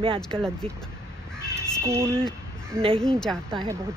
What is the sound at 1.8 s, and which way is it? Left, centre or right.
Speech, centre.